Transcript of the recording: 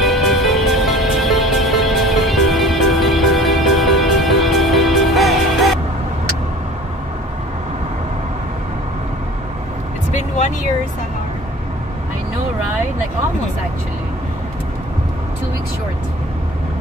It's been 1 year, Sahar. I know, right? Like almost actually. 2 weeks short.